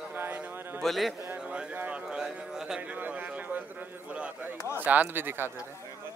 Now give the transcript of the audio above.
बोलिए, चांद भी दिखा दे रहे।